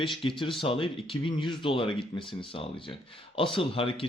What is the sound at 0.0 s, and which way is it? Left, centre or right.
Speech, left.